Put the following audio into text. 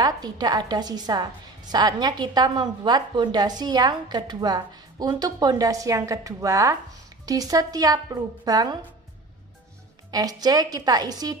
Tidak ada sisa. Saatnya kita membuat pondasi yang kedua. Untuk pondasi yang kedua, di setiap lubang SC kita isi.